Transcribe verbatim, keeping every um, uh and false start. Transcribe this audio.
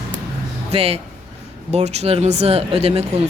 Ve borçlarımızı ödeme konusunda.